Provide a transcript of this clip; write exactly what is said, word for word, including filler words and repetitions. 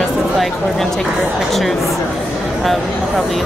It's like we're gonna take group pictures. Um, I'll probably.